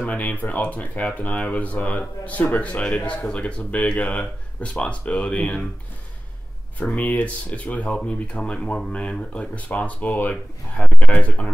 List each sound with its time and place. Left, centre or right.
0.0 s speech: centre
7.0 s speech: centre